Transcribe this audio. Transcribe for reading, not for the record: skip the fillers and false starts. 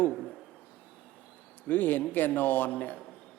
ปเนี่ย หรือเห็นแก่นอนเนี่ย